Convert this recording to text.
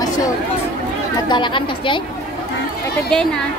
So, nagdalakan kas jay? Ito jay na.